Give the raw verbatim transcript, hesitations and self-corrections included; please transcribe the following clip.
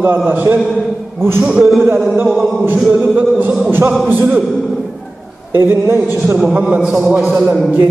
Qardaşı, quşu ölür, əlində olan quşu ölür və uşaq üzülür. Evindən çıxır Muhammed sallallahu aleyhi ve sellem.